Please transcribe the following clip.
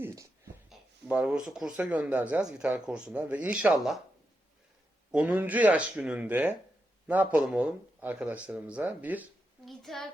Değil. Barbaros'u kursa göndereceğiz, gitar kursuna ve inşallah 10. yaş gününde ne yapalım oğlum arkadaşlarımıza bir Gitar.